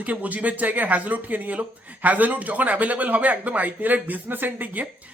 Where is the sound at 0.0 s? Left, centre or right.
Right.